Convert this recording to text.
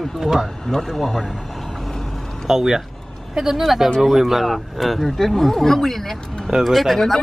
အီၣ်ဝံၤဧါ, မ့ၢ်ဝံၤမး,